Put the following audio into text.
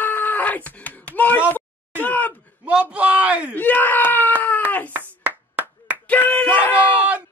My club! My boy! Yes! Get in here! Come on!